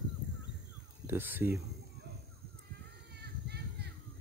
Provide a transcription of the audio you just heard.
The sim.